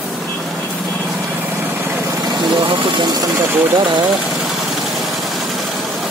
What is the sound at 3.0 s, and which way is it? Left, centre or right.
Speech, right.